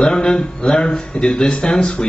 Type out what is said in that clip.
Learned the distance.